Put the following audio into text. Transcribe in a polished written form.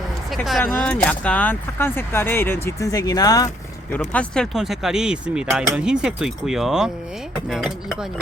색상은 약간 탁한 색깔의 이런 짙은 색이나 이런 파스텔 톤 색깔이 있습니다. 이런 흰색도 있고요. 네. 다음은 2번입니다.